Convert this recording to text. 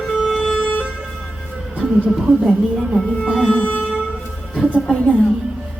ทำไมจะพูดแบบนี้ได้นะนิตา เธอจะไปไหน